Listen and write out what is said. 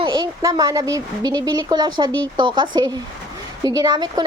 Ink naman, binibili ko lang siya dito kasi yung ginamit ko.